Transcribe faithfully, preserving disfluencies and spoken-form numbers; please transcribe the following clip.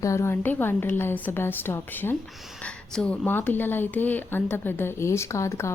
అంటే Wonderla is the best option. So మా పిల్లలైతే అంత పెద్ద ఏజ్ కాదు.